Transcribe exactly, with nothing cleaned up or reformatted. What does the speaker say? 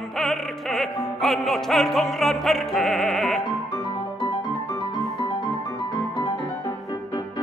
Perché hanno certo un gran perché.